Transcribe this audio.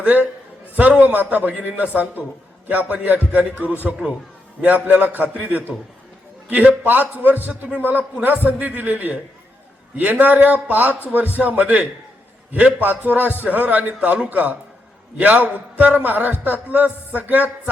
सर्व माता भगिनींना सांगतो की आपण या ठिकाणी करू शकलो. मी आपल्याला खात्री देतो की हे 5 वर्ष तुम्ही मला पुन्हा संधी दिलेली आहे. येणाऱ्या 5 वर्षामध्ये हे पाचोरा शहर आणि तालुका या उत्तर महाराष्ट्रातलं सगळ्यात.